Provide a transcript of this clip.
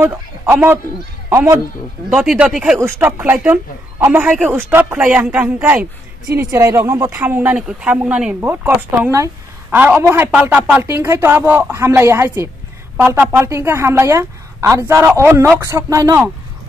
Omo doti doti khai stop khlaitun, omo hai khe stop khlaiya hwnkha hwnkhe chini cherai rokno bo thamuknani bahut kosto wngnai. Ar omo hai palta palti wngkhai to abo hamlaiya hai se. Palta palti wngkhe hamlaiya. Ar jara o nok soknai no.